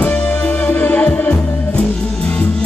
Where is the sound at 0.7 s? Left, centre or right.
Left.